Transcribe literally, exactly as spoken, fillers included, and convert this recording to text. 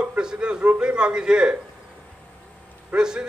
President rule মাগিছে। President.